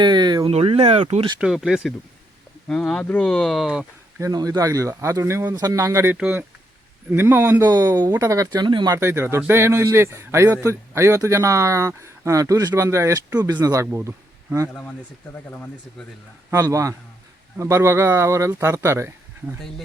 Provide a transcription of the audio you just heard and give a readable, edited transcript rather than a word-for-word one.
ಒಂದು ಒಳ್ಳೆಯ tourist place ಇದು. ಆದರೂ ಏನು ಇದಾಗಲಿಲ್ಲ. ಆದರೂ ನೀವು ಒಂದು ಸಣ್ಣ ಅಂಗಡಿ ಇಟ್ಟು ನಿಮ್ಮ ಒಂದು ಊಟದ ಖರ್ಚನ್ನು ನೀವು ಮಾಡ್ತಾ ಇದ್ದೀರಾ. ದೊಡ್ಡ ಏನು ಇಲ್ಲಿ 50 ಜನ ಟೂರಿಸ್ಟ್ ಬಂದರೆ ಎಷ್ಟು ಬಿಸ್ನೆಸ್ ಆಗ್ಬೋದು? ಕೆಲ ಮಂದಿ ಸಿಗ್ತದೆ, ಕೆಲ ಮಂದಿ ಸಿಗೋದಿಲ್ಲ. ಅಲ್ವಾ? ಬರುವಾಗ ಅವರೆಲ್ಲ ತರ್ತಾರೆ. ಮತ್ತೆ ಇಲ್ಲಿ.